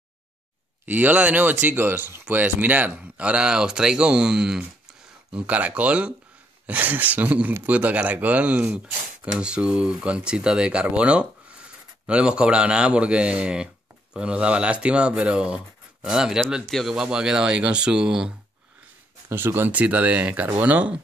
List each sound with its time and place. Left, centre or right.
0.8 s speech: right
19.2 s speech: right